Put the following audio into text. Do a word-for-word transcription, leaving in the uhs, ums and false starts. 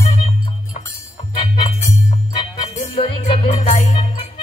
बिरलोरी के बिरदाई।